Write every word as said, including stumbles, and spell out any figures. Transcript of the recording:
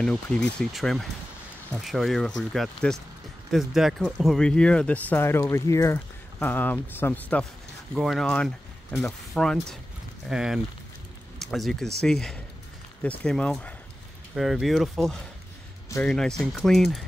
New P V C trim. I'll show you. We've got this, this deck over here, this side over here, um, some stuff going on in the front, and as you can see, this came out very beautiful, very nice and clean.